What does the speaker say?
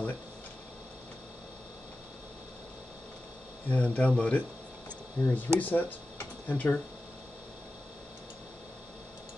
It and download it. Here is reset, enter.